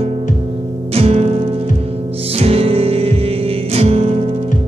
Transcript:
C.